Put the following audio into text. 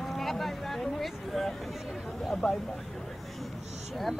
Rabbi Rabowitz. Rabbi.